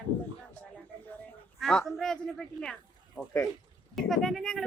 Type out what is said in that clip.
ആർക്കും പ്രയോജനപ്പെട്ടില്ല. ഓക്കെ. ഇപ്പൊ തന്നെ ഞങ്ങൾ.